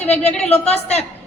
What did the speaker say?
वेगवेगळे लोक असतात.